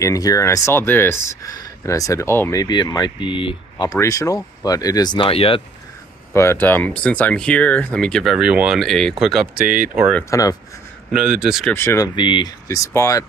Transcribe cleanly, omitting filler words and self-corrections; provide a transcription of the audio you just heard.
In here, and I saw this and I said, oh, maybe it might be operational, but it is not yet. But since I'm here, let me give everyone a quick update or kind of another description of the spot.